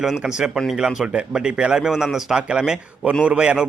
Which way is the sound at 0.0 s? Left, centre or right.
Centre.